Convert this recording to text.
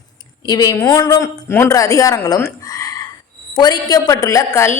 இவை மூன்று அதிகாரங்களும் பொறிக்கப்பட்டுள்ள கல்.